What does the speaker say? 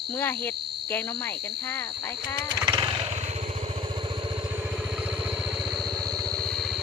เมื่อเฮ็ดแกงหน่อไม้กันค่ะ ไปค่ะ